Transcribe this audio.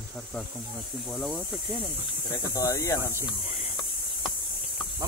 Como chimbola, vos te quieren. Pero es que todavía no.